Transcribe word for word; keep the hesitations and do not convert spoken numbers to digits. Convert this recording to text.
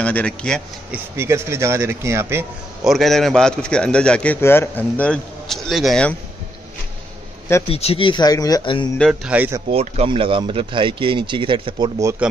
जगह दे रखी है, स्पीकर्स के लिए जगह दे रखी है यहाँ पे। और कहते अगर मैं बात कुछ के अंदर जाके तो यार अंदर चले गए हम। यार पीछे की साइड मुझे अंदर थाई सपोर्ट कम लगा, मतलब थाई के नीचे की साइड सपोर्ट बहुत कम।